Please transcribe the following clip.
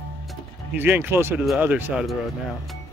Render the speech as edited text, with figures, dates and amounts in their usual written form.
He's getting closer to the other side of the road now.